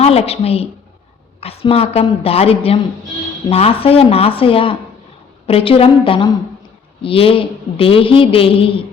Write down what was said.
మహాలక్ష్మై అస్మాకం దారిద్ర్యం నాశయ నాశయ ప్రచురం ధనం ఏ దేహి దేహి.